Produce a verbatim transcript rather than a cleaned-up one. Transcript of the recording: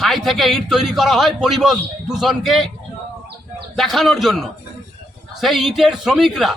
ছাই থেকে ইট তৈরি করা হয় পরিবেশ দূষণকে দেখানোর জন্য। সেই ইটের শ্রমিকরা।